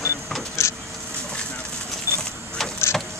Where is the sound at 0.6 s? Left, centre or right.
Left.